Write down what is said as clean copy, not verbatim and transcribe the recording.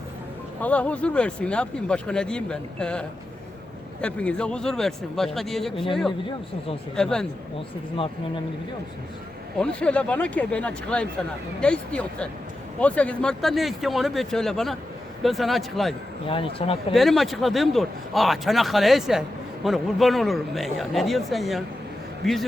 Allah huzur versin. Ne yapayım? Başka ne diyeyim ben? Hepinize huzur versin. Başka diyecek bir şey yok. Önemini biliyor musunuz 18 Efendim? Mart? 18 Mart'ın önemini biliyor musunuz? Onu söyle bana ki ben açıklayayım sana. Ne istiyorsun sen? 18 Mart'ta ne istiyorsun onu bir söyle bana. Ben sana açıklayayım. Yani Çanakkale... Benim açıkladığım doğru. Aa, Çanakkale ise ona kurban olurum ben ya. Ne diyorsun sen ya? Bizim